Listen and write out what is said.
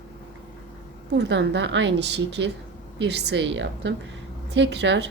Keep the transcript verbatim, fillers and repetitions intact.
Buradan da aynı şekil bir sayı yaptım. Tekrar.